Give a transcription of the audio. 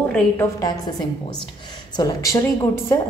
Rate of tax is imposed. So luxury goods.